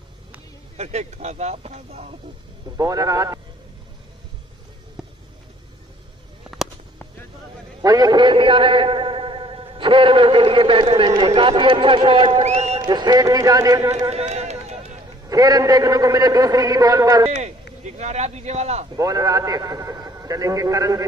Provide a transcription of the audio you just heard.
अरे बॉलर आते और ये खेल दिया है 6 रनों के लिए बैट्समैन ने। काफी अच्छा शॉट स्ट्रेट की जानिब, 6 रन देखने को मिले दूसरी ही बॉल पर। दिखना रहा पीछे वाला। बॉलर आते चलेंगे करण।